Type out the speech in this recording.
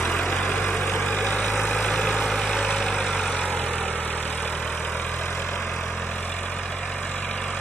(no speech)